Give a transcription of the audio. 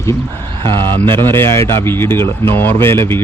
നിരനിരയായിട്ട് ആ വീടുകൾ, നോർവേയിലെ.